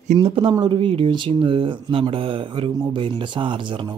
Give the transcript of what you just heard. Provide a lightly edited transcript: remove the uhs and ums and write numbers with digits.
ഇന്നിപ്പോൾ നമ്മളൊരു വീഡിയോ ചെയ്യുന്നത് നമ്മുടെ ഒരു മൊബൈലിന്റെ ചാർജറിനെ.